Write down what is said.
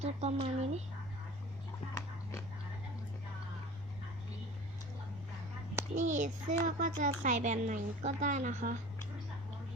จะประมาณนี้ไหม นี่เสื้อก็จะใส่แบบไหนก็ได้นะคะ